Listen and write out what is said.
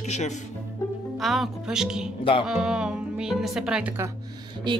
Шеф. А, копешки. Да. Не се прави така. И